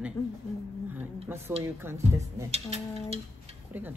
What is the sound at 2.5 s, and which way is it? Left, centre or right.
Speech, centre.